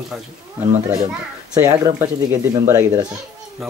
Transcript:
ಹನುಮಂತರಾಜು ಅಂತ. ಸರ್, ಯಾವ ಗ್ರಾಮ ಪಂಚಾಯತಿ ಗೆದ್ದು ಮೆಂಬರ್ ಆಗಿದ್ದೀರಾ ಸರ್? ನಾವು.